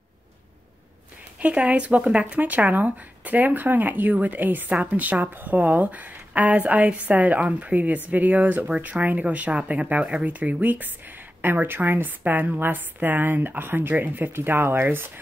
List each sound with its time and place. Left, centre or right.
1.4 s speech: right